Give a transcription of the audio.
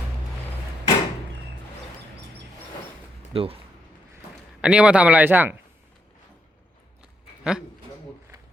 ดู อันนี้มาทำอะไรช่าง ฮะ?